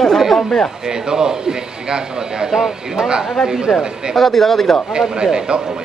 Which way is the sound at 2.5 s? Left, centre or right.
Centre.